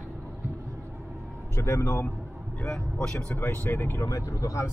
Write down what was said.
Przede mną ile? 821 km do.